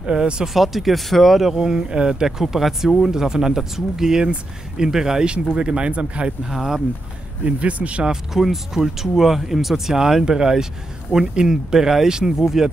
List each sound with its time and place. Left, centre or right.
0.0 s speech: right
0.5 s speech: centre
5.6 s speech: right
6.5 s speech: centre
7.4 s speech: right
8.0 s speech: centre